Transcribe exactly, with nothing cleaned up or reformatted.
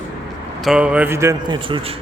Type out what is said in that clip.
To ewidentnie czuć.